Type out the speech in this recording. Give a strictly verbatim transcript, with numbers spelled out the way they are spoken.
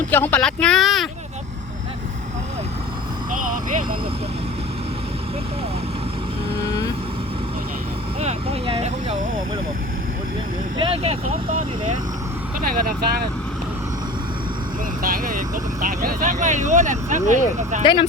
เกี่ยวของปลัดงา ต่อเนี่ยมันหลบ อืม เออตัวใหญ่ ของเจ้าเอาออกไม่ได้บอก เหลือแค่สองต้นนี่แหละก็ได้กับน้ำซาง มึงตายเลยตบตาย ซักไว้อยู่นั่นซักไว้อยู่ ได้น้ำ